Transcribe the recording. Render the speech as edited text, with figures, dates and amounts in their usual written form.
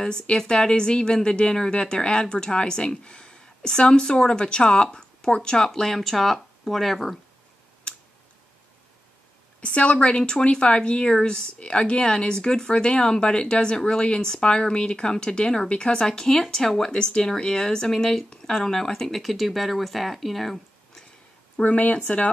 If that is even the dinner that they're advertising. Some sort of a chop, pork chop, lamb chop, whatever. Celebrating 25 years, again, is good for them, but it doesn't really inspire me to come to dinner because I can't tell what this dinner is. I mean, I don't know. I think they could do better with that, you know, romance it up.